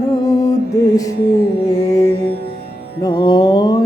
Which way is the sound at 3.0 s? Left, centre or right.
Centre.